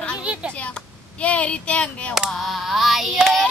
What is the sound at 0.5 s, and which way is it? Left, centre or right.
Speech, left.